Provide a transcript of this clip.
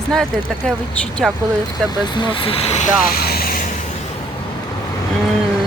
Знаєте, таке відчуття, коли в тебе зносить дах.